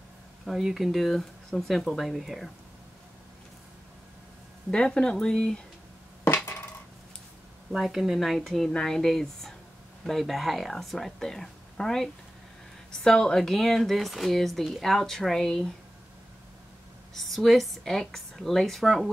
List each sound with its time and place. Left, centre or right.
0.5 s speech: centre
4.6 s speech: centre
6.2 s a sound: left
7.7 s speech: centre
17.1 s speech: centre